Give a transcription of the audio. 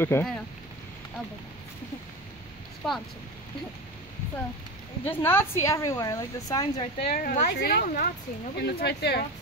Okay. I know. Elbow guys. Sponsored. So there's Nazi everywhere. Like the signs right there. Why is it all Nazi? Nobody and it's right there.